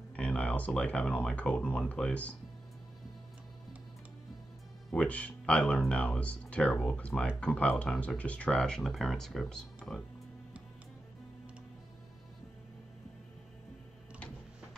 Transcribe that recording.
And I also like having all my code in one place, which I learn now is terrible because my compile times are just trash in the parent scripts. But.